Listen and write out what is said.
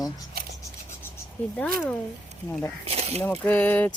ഇതാണോ? അതെ, നമുക്ക്.